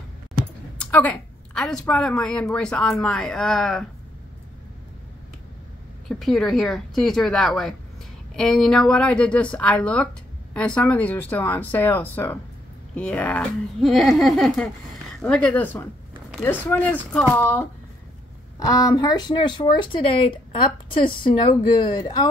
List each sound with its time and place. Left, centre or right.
0.8 s a woman's voice: centre
6.0 s a woman's voice: centre